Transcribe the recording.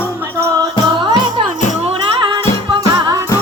ઘૂમતો તો. તો ન્યુ રાણી પમા.